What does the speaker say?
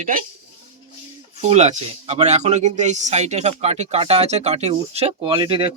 এটাই ফুল আছে। আবার এখনো কিন্তু এই সাইডে সব কাঠি কাটা আছে, কাঠি উঠছে। কোয়ালিটি দেখুন।